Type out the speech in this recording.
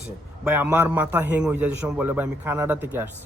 ভাই, আমার মাথা হ্যাং হয়ে যায় যে সময় বলে ভাই আমি কানাডা থেকে আসছি।